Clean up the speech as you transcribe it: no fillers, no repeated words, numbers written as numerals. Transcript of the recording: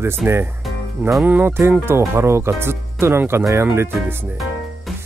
ですね、何のテントを張ろうかずっとなんか悩んでてですね。